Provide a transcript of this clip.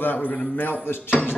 That we're going to melt this cheese.